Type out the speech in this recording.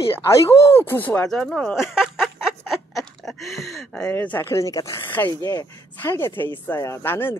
아이고 구수하잖아. 아유, 자, 그러니까 다 이게 살게 돼 있어요. 나는.